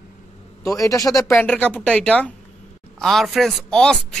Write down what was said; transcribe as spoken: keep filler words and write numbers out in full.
তো এটার সাথে প্যান্টের কাপড়টা এটা। আর ফ্রেন্ডস, অস্থির।